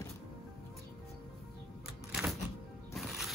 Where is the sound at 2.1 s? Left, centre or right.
Centre.